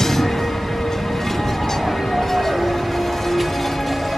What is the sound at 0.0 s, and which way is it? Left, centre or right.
Music, centre.